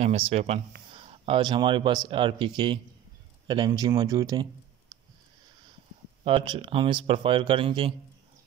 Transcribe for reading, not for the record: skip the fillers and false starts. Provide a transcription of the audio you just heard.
MS weapon. आज हमारे पास RPK LMG मौजूद है। आज हम इस पर फायर करेंगे।